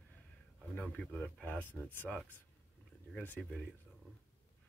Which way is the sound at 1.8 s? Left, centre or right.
Centre.